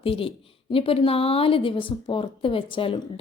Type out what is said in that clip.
ഇനിയിപ്പോൾ ഒരു 4 ദിവസം പുറത്ത് വെച്ചാലും.